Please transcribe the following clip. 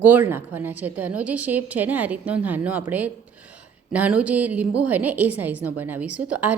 ગોળ નાખવાના છે. તો એનો જે શેપ છે ને, આ રીતનો નાનો, આપણે નાનું જે લીંબુ હોય ને એ સાઇઝનો બનાવીશું. તો આ